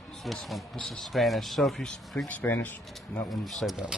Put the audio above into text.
It's this one. This is Spanish. So if you speak Spanish, not when you save that one.